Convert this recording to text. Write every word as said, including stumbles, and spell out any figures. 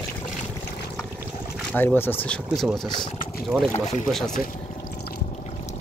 আইর মাছ আছে, সব কিছু মাছ আছে, অনেক মাছ ওই পাশে আছে।